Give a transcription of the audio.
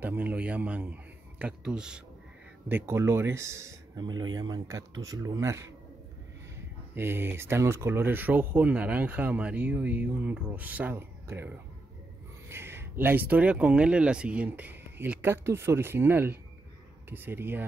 También lo llaman cactus de colores, también lo llaman cactus lunar. Están los colores rojo, naranja, amarillo y un rosado, creo. La historia con él es la siguiente. El cactus original, que sería